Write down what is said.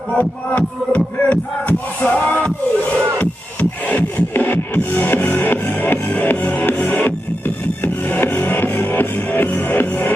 ออกมาสู่ประเทศชาติของสาว